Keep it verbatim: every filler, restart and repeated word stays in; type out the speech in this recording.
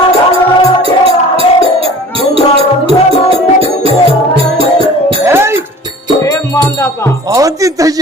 ఏయ్! ఏం మాంధాత? భవంతి.